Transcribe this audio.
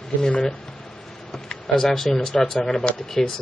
Give me a minute. I was actually going to start talking about the case.